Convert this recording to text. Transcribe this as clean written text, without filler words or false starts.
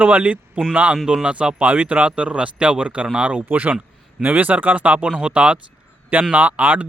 आंतरवालीत पुन्हा आंदोलनाचा पावित्रा, तर रस्त्यावर करणार उपोषण. नवे सरकार स्थापन होताच त्यांना 8.